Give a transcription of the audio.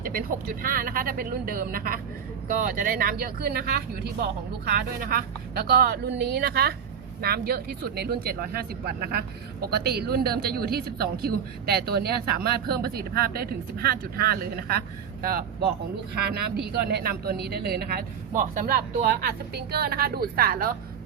จะเป็น 6.5 นะคะ ถ้าเป็นรุ่นเดิมนะคะ ก็จะได้น้ำเยอะขึ้นนะคะ อยู่ที่บ่อของลูกค้าด้วยนะคะ แล้วก็รุ่นนี้นะคะ น้ำเยอะที่สุดในรุ่น 750 วัตต์นะคะ ปกติรุ่นเดิมจะอยู่ที่ 12 คิว แต่ตัวเนี้ยสามารถเพิ่มประสิทธิภาพได้ถึง 15.5 เลยนะคะก็บ่อของลูกค้าน้ำดีก็แนะนำตัวนี้ได้เลยนะคะ เหมาะสำหรับตัวอัดสปริงเกอร์นะคะ ดูดสารแล้ว